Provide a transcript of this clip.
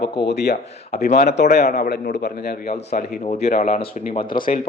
ഓതിയ അഭിമാനത്തോടെയാണ് അവൾ എന്നോട് പറഞ്ഞത്, ഞാൻ റിയാദ് സാലിഹീൻ ഓതിയ ഒരാളാണ്, സുന്നി മദ്രസയിൽ.